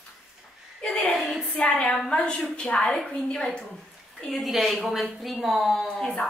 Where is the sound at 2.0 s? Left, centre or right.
Centre.